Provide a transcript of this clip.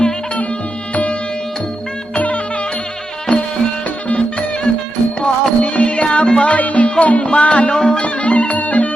อเปียไปคงมานน